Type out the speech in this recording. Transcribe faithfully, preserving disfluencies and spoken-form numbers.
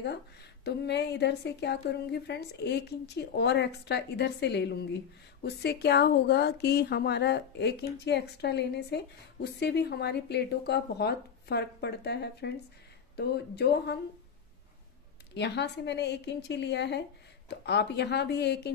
तो मैं इधर से क्या करूँगी फ्रेंड्स, एक इंची और एक्स्ट्रा इधर से ले लूँगी। उससे क्या होगा कि हमारा एक इंची एक्स्ट्रा लेने से उससे भी हमारी प्लेटों का बहुत फ़र्क पड़ता है फ्रेंड्स। तो जो हम यहाँ से मैंने एक इंची लिया है तो आप यहाँ भी एक इंच।